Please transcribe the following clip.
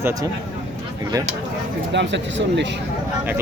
চাচ্ছেন এগুলো? দাম চাচ্ছি 40।